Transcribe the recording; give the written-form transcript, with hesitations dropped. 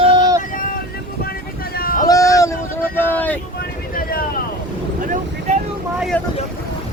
હાલો, લીંબુ શરબત ભાઈ. અરે હું પીધાયું માં.